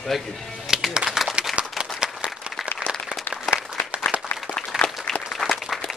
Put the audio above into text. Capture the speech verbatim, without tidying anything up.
Thank you.